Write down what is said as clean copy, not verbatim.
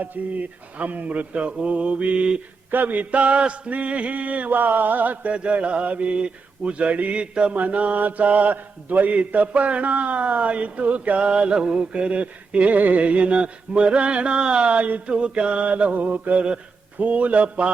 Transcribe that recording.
अमृत ओवी कविता स्नेहे वात जळावी, उजळीत मनाचा द्वैतपणा इतुक्या लवकर येईन मरणा, इतुक्या लवकर फूल.